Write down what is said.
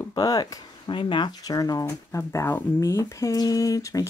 Book, my math journal, about me page, my